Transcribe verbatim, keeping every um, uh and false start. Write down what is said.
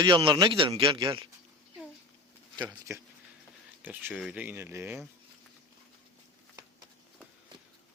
Yanlarına gidelim, gel gel. Gel hadi gel. Gel şöyle inelim.